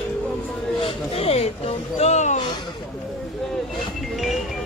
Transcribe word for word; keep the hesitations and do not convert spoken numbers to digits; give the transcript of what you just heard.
Hey, tonton.